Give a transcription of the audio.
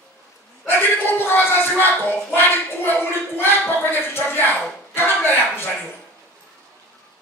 Lakini kumbuka wazazi wako ulikuwepo kwenye vichwa vyao kabla ya kuzaliwa.